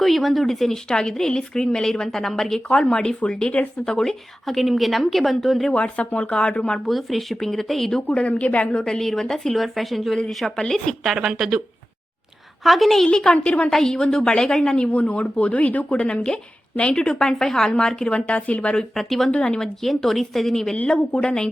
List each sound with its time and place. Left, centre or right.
0.0 s a woman's voice: centre
2.6 s a woman's voice: centre
5.7 s speech: left
6.8 s speech: centre
11.0 s a woman's voice: centre
12.6 s a woman's voice: centre
13.1 s speech: centre
17.2 s speech: centre
18.9 s a woman's voice: centre
19.3 s speech: left
19.5 s a woman's voice: centre
20.8 s speech: centre